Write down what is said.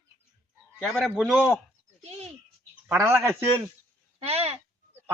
একেবারে বলো। কি? পাড়া লাগাইছেন? হ্যাঁ।